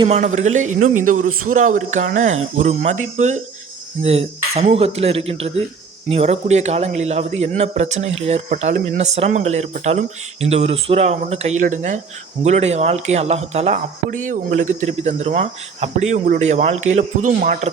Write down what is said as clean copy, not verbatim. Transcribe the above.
மாணவர்களே, இன்னும் இந்த ஒரு சூறாவிற்கான ஒரு மதிப்பு இந்த சமூகத்தில் இருக்கின்றது. நீ வரக்கூடிய காலங்களிலாவது என்ன பிரச்சனைகள் ஏற்பட்டாலும் என்ன சிரமங்கள் ஏற்பட்டாலும் இந்த ஒரு சூறாவை மட்டும் கையில் எடுங்க. உங்களுடைய வாழ்க்கையை அல்லாஹ் தாலா அப்படியே உங்களுக்கு திருப்பி தந்துடுவான். அப்படியே உங்களுடைய வாழ்க்கையில் புது மாற்றத்தை.